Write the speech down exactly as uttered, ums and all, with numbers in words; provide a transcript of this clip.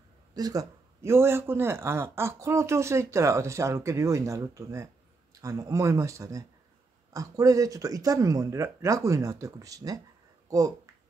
ですから、ようやくね、あの、あ、この調子でいったら私歩けるようになるとね、あの、思いましたね。あ、これでちょっと痛みも楽になってくるしね。こう、